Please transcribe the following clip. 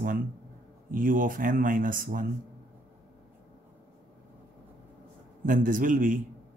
1 u of n minus 1, then this will be